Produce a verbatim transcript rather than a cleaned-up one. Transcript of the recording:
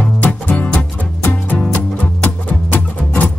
(no speech)